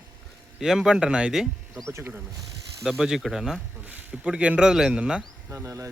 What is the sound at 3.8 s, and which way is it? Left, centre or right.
Speech, right.